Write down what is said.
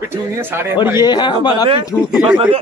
और ये है हमारा पिट्ठू।